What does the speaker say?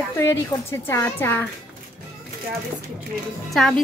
তৈরি করছে চা, চা চা বিস্কিট রেডি। চা।